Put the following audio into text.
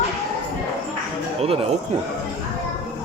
O da ne, ok mu?